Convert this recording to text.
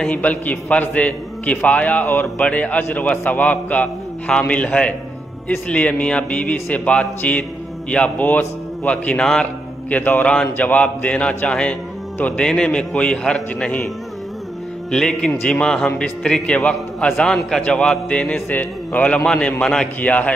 नहीं बल्कि फ़र्ज़ किफ़ाया और बड़े अज्र व सवाब का हामिल है। इसलिए मियाँ बीवी से बातचीत या बोस व किनार के दौरान जवाब देना चाहें तो देने में कोई हर्ज नहीं, लेकिन जिमा हम बिस्तरी के वक्त अज़ान का जवाब देने से उलमा ने मना किया है।